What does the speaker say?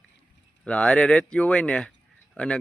એટલે હારે રેત્યું હોય ને અને.